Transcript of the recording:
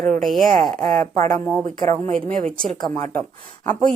படமோ விக்கிரகமோ எதுவுமே வச்சிருக்க மாட்டோம். அப்போ